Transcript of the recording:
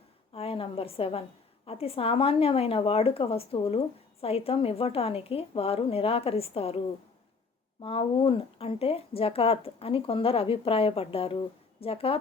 ఆయా నంబర్ 7. అతి సామాన్యమైన వాడుక వస్తువులు సైతం ఇవ్వటానికి వారు నిరాకరిస్తారు. మాఊన్ అంటే జకాత్ అని కొందరు అభిప్రాయపడ్డారు. జకాత్.